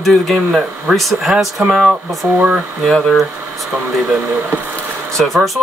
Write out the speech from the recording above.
Do the game that recent has come out before, the other is going to be the new one. So first